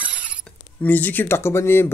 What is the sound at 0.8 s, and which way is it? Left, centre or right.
Speech, left.